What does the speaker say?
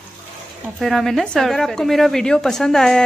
और फिर हम इन्हें सर्व। अगर आपको मेरा वीडियो पसंद आया है।